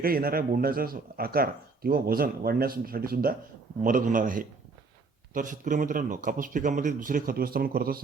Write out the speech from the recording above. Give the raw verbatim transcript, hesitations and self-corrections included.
काही येणाऱ्या बोंडाचा आकार किंवा वजन वाढण्यासाठी सुद्धा मदत होणार आहे. तर शेतकरी मित्रांनो, कापूस पिकामध्ये दुसरे खत व्यवस्थापन करत.